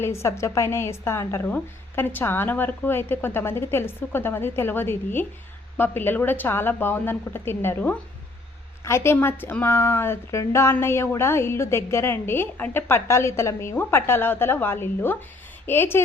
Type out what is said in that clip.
సబ్జా పైన వేస్తా అంటారు. కానీ చాలా వరకు అయితే కొంతమందికి తెలుసు, కొంతమందికి తెలియదు ఇది. మా పిల్లలు కూడా చాలా బాగుందనుకుంటా తిన్నారు. అయితే మా రెండో అన్నయ్య కూడా ఇల్లు దగ్గరండి, అంటే పట్టాలు ఇతల మేము, పట్టాల అవతల వాళ్ళ ఇల్లు. ఏ.